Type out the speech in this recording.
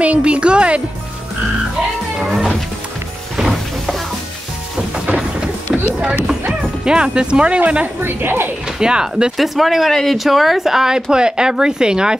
Be good. Goose already in there? Yeah, this morning when I... Every day. Yeah, this morning when I did chores, I put everything. I